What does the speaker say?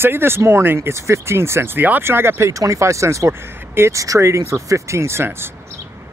Say this morning it's 15 cents. The option I got paid 25 cents for, it's trading for 15 cents.